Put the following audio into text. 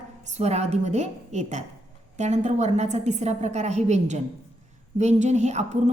स्वरादीमध्ये येतात. त्यानंतर वर्णाचा तिसरा प्रकार आहे व्यंजन. व्यंजन हे अपूर्ण.